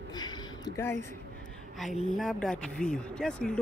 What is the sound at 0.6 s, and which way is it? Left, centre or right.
Speech, centre.